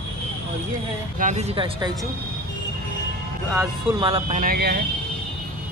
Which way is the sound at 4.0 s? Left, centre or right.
Centre.